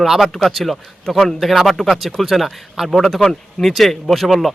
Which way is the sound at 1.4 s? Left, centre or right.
Centre.